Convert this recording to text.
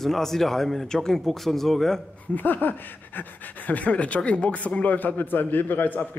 So ein Assi daheim in der Joggingbuchse und so, gell? Wer mit der Joggingbuchse rumläuft, hat mit seinem Leben bereits abgeschlossen.